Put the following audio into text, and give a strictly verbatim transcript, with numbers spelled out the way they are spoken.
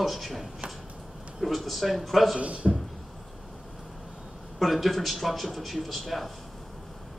House changed. It was the same president, but a different structure for chief of staff.